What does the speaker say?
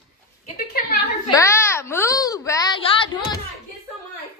Get the camera out her face. Bruh, move, bruh. Y'all doing. Get some mine.